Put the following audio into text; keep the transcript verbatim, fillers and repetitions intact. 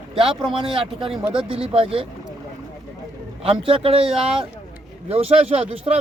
त्याप्रमाणे या ठिकाणी मदत दिली पाहिजे. आमच्याकडे या व्यवसायाशिवाय दुसरा.